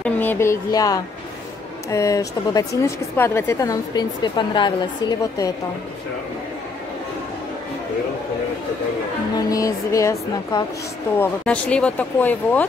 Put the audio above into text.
Мебель для, чтобы ботиночки складывать, это нам, в принципе, понравилось. Или вот это. Но неизвестно, как что. Нашли вот такой вот.